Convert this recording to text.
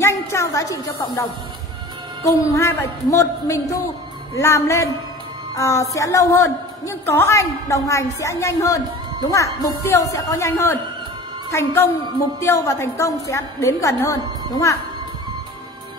Nhanh trao giá trị cho cộng đồng. Cùng hai vợ một mình Thu làm lên sẽ lâu hơn, nhưng có anh đồng hành sẽ nhanh hơn, đúng không ạ? Mục tiêu sẽ có nhanh hơn, thành công, mục tiêu và thành công sẽ đến gần hơn, đúng không ạ?